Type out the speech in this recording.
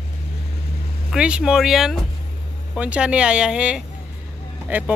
Krish Mauryan पहुंचाने आया है।